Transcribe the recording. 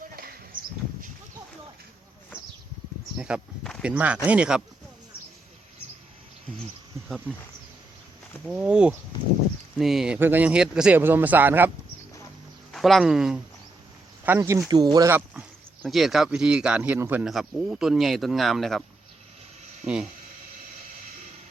นี่ครับ เป็นหมากนี่ครับ นี่ครับนี่ โอ้ นี่เพิ่นก็ยังเฮ็ดเกษตรผสมผสานครับ ฝรั่ง พันธุ์กิมจูนะครับ สังเกตครับวิธีการเฮ็ดของเพิ่นนะครับโอ้ต้นใหญ่ต้นงามเลยครับ นี่